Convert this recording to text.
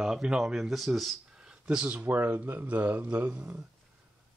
You know, I mean, this is where the